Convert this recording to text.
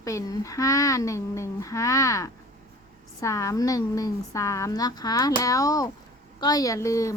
เป็น5115 3113นะคะ แล้วก็อย่าลืม